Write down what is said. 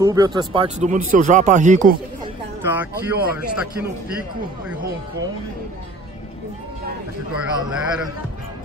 Outras partes do mundo, seu Japa Rico. Tá aqui, ó, a gente tá aqui no Pico, em Hong Kong. Aqui com a galera.